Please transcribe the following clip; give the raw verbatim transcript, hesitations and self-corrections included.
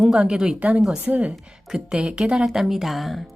관계도 있다는 것을 그때 깨달았답니다.